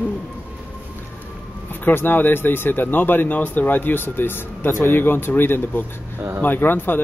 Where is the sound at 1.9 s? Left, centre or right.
Left.